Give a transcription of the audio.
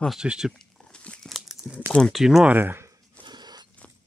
Asta este continuarea.